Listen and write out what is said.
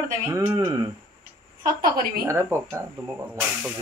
କରିଦେମି। ସତ କରିମି। ଆରେ ପକା ତୁମ।